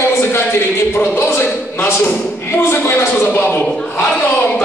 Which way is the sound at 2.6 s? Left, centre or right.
Left.